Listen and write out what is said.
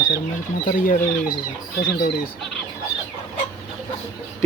Sir, মাথার ইয়াটা উড়ে গেছে স্যার, পশমটা উড়ে গেছে।